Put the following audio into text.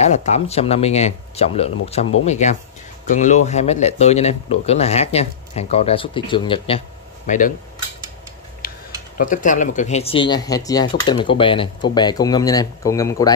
Là 850.000, trọng lượng là 140g. Cần lô 2m04 nha anh em, độ cứng là H nha. Hàng co ra xuất thị trường Nhật nha. Máy đứng. Rồi tiếp theo là một cần Hechi nha, Hechi hai khúc trên mình câu bè này, câu bè câu ngâm nha anh em, câu ngâm câu đáy.